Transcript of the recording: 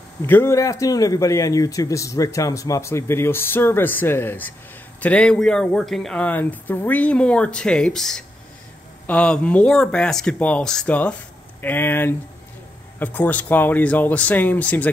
Good afternoon, everybody on YouTube. This is Rick Thomas from Obsolete Video Services. Today we are working on three more tapes of more basketball stuff, and of course quality is all the same. Seems like